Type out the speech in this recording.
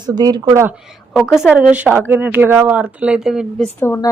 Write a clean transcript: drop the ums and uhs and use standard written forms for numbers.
సుధీర్ కూడా ఒక్కసారిగా షాక్ అయినట్లుగా వార్తలు అయితే వినిపిస్తూ ఉన్నాయి.